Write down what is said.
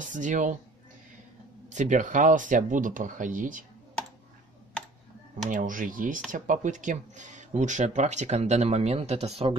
Сделал. Циберхаос я буду проходить. У меня уже есть попытки. Лучшая практика на данный момент — это срок.